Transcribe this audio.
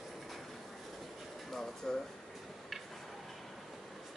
מה רוצה?